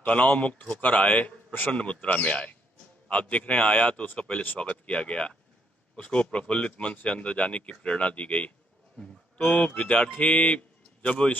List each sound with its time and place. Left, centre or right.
0.0 s speech: left
9.0 s a sound: left
9.7 s speech: left